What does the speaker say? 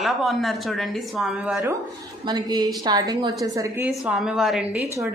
బాగున్నారు చూడండి స్వామివారు. మనకి స్టార్టింగ్ వచ్చేసరికి స్వామివారండి. చూడండి.